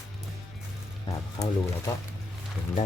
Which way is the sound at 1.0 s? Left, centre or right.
Centre.